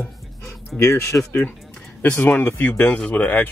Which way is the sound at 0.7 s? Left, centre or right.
Left.